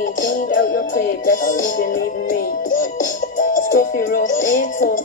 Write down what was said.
Cleaned out your crib, left you sleeping, leaving me. Scruffy rough, ain't tough.